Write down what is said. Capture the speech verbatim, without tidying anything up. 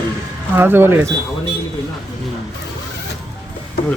आजोबाला घ्यायचं. हवा नाही गेली पाहिजे ना आतमध्ये.